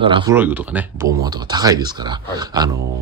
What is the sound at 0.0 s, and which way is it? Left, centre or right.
Speech, centre.